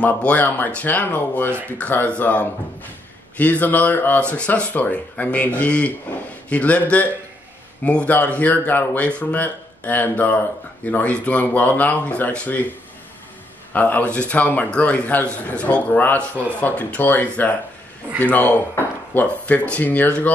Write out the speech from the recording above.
My boy on my channel was because he's another success story. I mean, he lived it, moved out here, got away from it, and you know, he's doing well now. He's actually, I was just telling my girl, he has his whole garage full of fucking toys that, you know, what, 15 years ago?